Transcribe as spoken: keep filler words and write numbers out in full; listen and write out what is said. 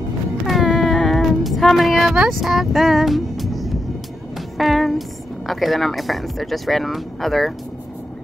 Friends. How many of us have them? Friends. Okay, they're not my friends. They're just random other.